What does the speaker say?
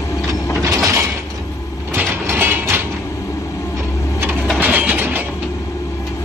(no speech)